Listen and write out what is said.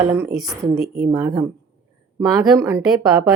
ఇస్తుంది ఈ మాఘం. మాఘం అంటే పాపాలు.